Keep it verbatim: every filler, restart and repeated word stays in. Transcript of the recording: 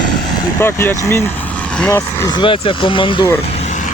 І так ячмінь у нас зветься Командор.